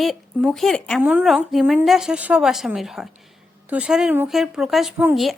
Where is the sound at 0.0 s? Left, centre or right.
Centre.